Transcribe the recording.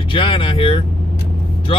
John out here.